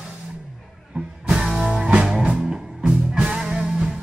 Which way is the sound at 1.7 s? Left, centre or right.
Right.